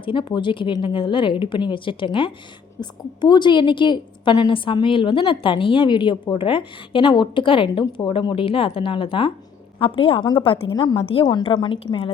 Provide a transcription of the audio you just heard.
பார்த்தீங்கன்னா பூஜைக்கு வேண்டுங்கிறதெல்லாம் ரெடி பண்ணி வச்சுட்டேங்க. பூஜை என்றைக்கு பண்ணின சமையல் வந்து நான் தனியாக வீடியோ போடுறேன். ஏன்னா ஒட்டுக்கா ரெண்டும் போட முடியல, அதனால தான். அப்படியே அவங்க பார்த்திங்கன்னா மதியம் 1:30 மணிக்கு மேலே.